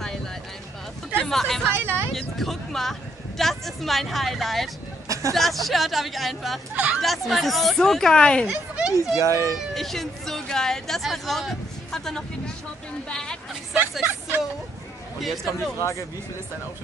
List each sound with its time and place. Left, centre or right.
1.1 s hubbub: centre
1.7 s vehicle: right
2.1 s speech: centre
5.0 s a sound: right
5.3 s speech: centre
6.7 s speech: centre
7.0 s speech: centre
8.5 s a sound: centre
9.1 s speech: right
9.8 s a woman's voice: centre
15.1 s speech: centre
15.8 s speech: left